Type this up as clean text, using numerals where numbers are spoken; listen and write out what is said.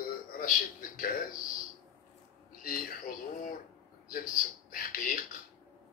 رشيد نكاز لحضور جلسة تحقيق.